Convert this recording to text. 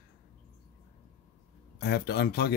I have to unplug